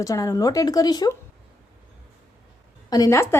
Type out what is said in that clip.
ચણાનો લોટ એડ કરીશું અને નાસ્તા.